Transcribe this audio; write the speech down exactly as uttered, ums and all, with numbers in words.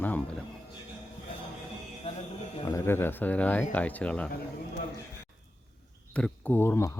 അമ്പലം. വളരെ രസകരമായ കാഴ്ചകളാണ്. തൃക്കൂർ മഹാ.